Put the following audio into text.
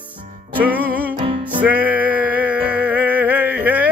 To say.